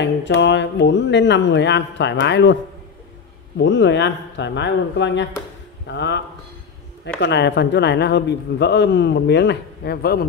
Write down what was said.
Dành cho 4 đến 5 người ăn thoải mái luôn. 4 người ăn thoải mái luôn các bác nhé. Đó. Đấy, con này phần chỗ này nó hơi bị vỡ một miếng này, vỡ một.